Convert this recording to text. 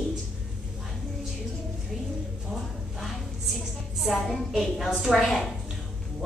8. 1, 2, 3, 4, 5, 6, 7, 8. Now let's do our head.